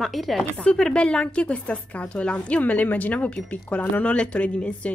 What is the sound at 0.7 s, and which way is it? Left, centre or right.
A woman's voice, centre.